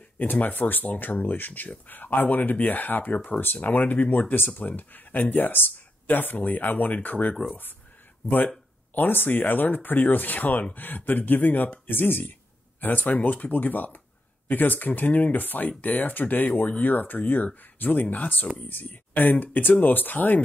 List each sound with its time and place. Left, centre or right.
0.2 s speech: left
8.9 s speech: left